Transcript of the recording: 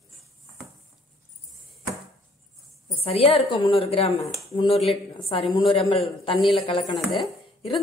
சரியாக இருக்கும். 300 gram 300 ml தண்ணியில் கலக்கினது.